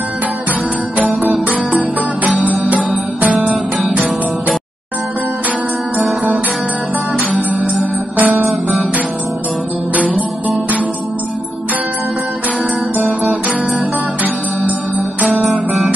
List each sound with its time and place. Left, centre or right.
2.2 s music: right
7.2 s music: right
9.9 s music: right